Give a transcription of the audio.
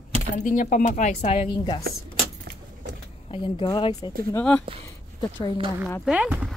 Nandun niya pamakay, sayang yung gas. Ayan guys, ito na. Ito try nga natin.